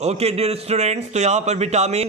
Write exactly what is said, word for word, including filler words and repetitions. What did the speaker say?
Okay dear students, तो यहाँ पर विटामिन।